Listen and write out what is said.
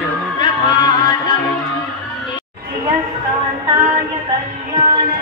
और हम यहाँ पर खड़े हुए हैं।